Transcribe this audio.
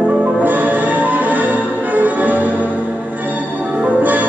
(no speech)